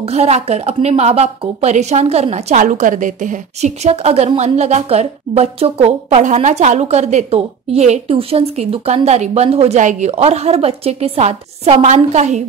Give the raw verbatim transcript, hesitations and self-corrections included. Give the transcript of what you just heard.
घर आकर अपने माँ बाप को परेशान करना चालू कर देते हैं। शिक्षक अगर मन लगाकर बच्चों को पढ़ाना चालू कर दे तो ये ट्यूशन्स की दुकानदारी बंद हो जाएगी और हर बच्चे के साथ समान का ही।